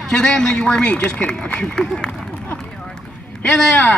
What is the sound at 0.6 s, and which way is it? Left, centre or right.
Speech, left.